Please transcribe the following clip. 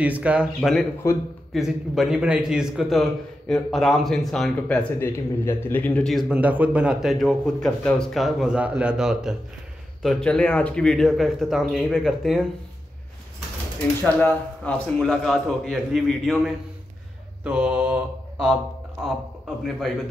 चीज़ का बने खुद किसी बनी बनाई चीज़ को तो आराम से इंसान को पैसे दे के मिल जाती है, लेकिन जो चीज़ बंदा खुद बनाता है, जो खुद करता है, उसका मज़ा अलहदा होता है। तो चलें आज की वीडियो का इख्तिताम यहीं पे करते हैं। इंशाल्लाह आपसे मुलाकात होगी अगली वीडियो में। तो आप अपने भाई को।